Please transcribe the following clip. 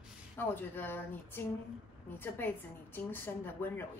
那我觉得你这辈子你今生的温柔。